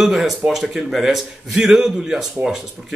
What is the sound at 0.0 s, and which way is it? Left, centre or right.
Speech, centre.